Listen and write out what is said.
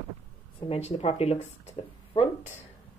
So I mentioned the property looks to the front.